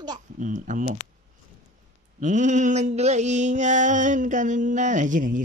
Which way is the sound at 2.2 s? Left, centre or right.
Right.